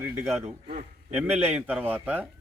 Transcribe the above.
రెడ్డి గారు ఎమ్మెల్యే అయిన తర్వాత.